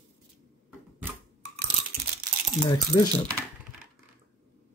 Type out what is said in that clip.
Max Bishop.